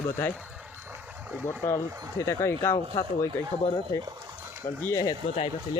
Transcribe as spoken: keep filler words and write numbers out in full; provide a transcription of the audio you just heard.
બધાય. એ બોટલથી તો કંઈ કામ થતું હોય કંઈ ખબર નથી, પણ દે હે બધાય પછી.